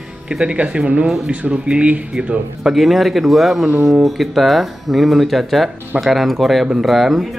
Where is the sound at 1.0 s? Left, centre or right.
Centre.